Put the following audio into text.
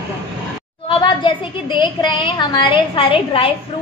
तो अब आप जैसे कि देख रहे हैं हमारे सारे ड्राई फ्रूट।